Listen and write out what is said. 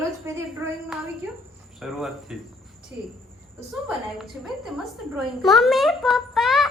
જ પીરિયડ ડ્રોઈંગનો આવી ગયો. શરૂઆતથી જ. ઠીક, તો શું બનાવ્યું છે બેન તે? મસ્ત drawing. Mummy, papa.